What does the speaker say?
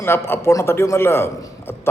പൊണ്ണത്തടിയൊന്നല്ല.